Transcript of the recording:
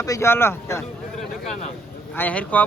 આપી ગયો. હાલો, આ હરખો.